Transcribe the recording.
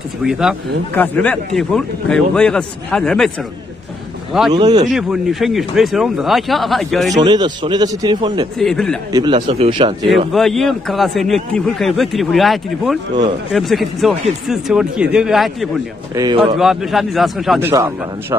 Tbuyita, kat rma tilifun, ka yewḍa ɣa ṣṣbeḥ, rma yettrun. Ɣa tilifun-nni, cen yejba yesrun, ɣa ka. Ṣṣunida, ṣṣunida si tilifun-nni. Ibelleɛ. Ibelleɛ, ṣafi, ucan-t, iwa. Iwḍa-yi, ka ɣa sani tilifun, ka yewḍa tilifun, ya tilifun. Imsek tsawa kid, tsawa kid, ya tilifun-nni. Iwa. إن شاء الله، إن شاء.